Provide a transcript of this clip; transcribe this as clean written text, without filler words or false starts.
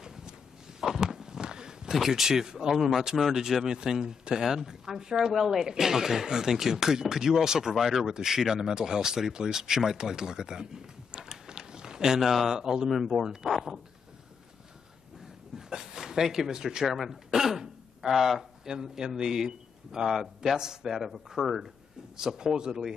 Thank you, Chief. Alderman Montemurro, did you have anything to add? I'm sure I will later. Thank you. Okay, thank you. Could you also provide her with the sheet on the mental health study, please? She might like to look at that. And Alderman Bourne. Thank you, Mr. Chairman. In the deaths that have occurred, supposedly.